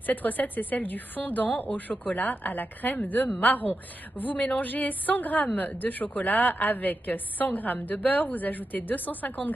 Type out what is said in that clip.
Cette recette, c'est celle du fondant au chocolat à la crème de marron. Vous mélangez 100 g de chocolat avec 100 g de beurre, vous ajoutez 250